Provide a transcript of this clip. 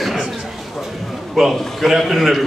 Well, good afternoon, everybody.